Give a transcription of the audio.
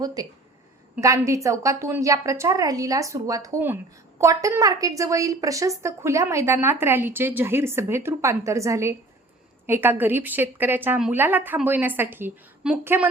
होते. गांधी चौकातून या प्रचार रॅलीला सुरुवात होऊन कॉटन मार्केटजवळील प्रशस्त खुल्या मैदानात रॅलीचे जाहीर सभेत रूपांतर झाले. एका गरीब शेतकऱ्याच्या मुलाला थांबवण्यासाठी मुख्यमंत्री.